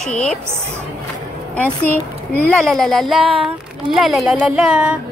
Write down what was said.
Chips. And si la la la la la la la la la la.